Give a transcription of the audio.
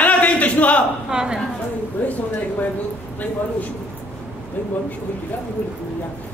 معناتها انت شنو ها؟ وليس هنالك ما يقول. طيب قالوا شوف، طيب قالوا شوف الكتاب يقول لك.